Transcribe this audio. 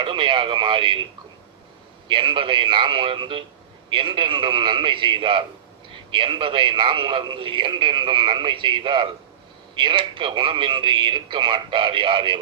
கடுமையாக மாறியிருக்கும் என்பதை நாம் உணர்ந்து என்றென்றும் நன்மை செய்தால், என்பதை நாம் உணர்ந்து என்றென்றும் நன்மை செய்தால் இரக்க குணமின்றி இருக்க மாட்டார் யார்.